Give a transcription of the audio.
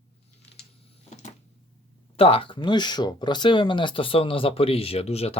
Так, ну і що, просили мене стосовно Запоріжжя, дуже там.